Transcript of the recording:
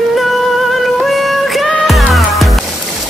On we'll go.